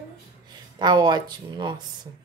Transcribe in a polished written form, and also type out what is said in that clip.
Tá ótimo, nossa.